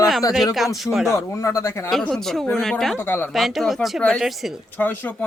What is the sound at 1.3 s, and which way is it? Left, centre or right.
Speech, left.